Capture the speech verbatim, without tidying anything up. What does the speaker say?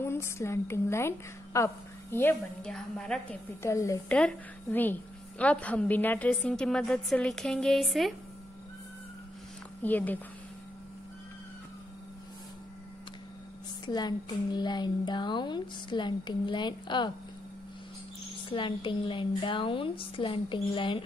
Slanting line up. ये बन गया हमारा capital letter V. अब हम बिना ट्रेसिंग की मदद से लिखेंगे इसे। ये देखो, slanting line down, slanting line up, slanting line down, slanting line।